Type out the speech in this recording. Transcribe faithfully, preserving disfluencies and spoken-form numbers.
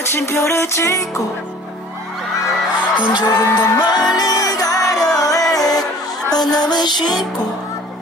마침표를 찍고 넌 조금 더 멀리 가려 해. 만남은 쉽고.